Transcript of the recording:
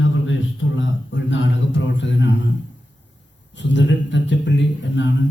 പ്രദേശത്തുള്ള ഒരു നാടക പ്രവർത്തകനാണ് സുന്ദരൻ തച്ചപ്പള്ളി എന്നാണ്.